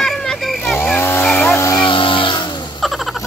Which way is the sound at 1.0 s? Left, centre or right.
Left.